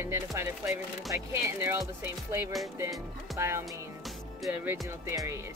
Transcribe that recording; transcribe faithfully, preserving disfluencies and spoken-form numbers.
Identify their flavors, and if I can't and they're all the same flavor, then by all means, the original theory is.